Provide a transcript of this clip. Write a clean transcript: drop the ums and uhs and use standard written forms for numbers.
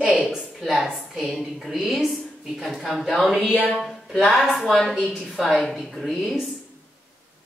X plus 10 degrees. We can come down here, plus 185 degrees.